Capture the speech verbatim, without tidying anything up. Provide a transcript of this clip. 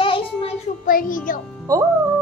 That is my superhero. Oh.